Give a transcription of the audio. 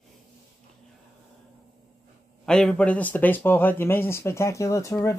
Hi everybody, this is the Baseball Hut, the amazing, spectacular, terrific.